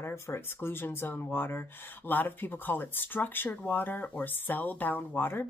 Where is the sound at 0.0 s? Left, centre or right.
Left.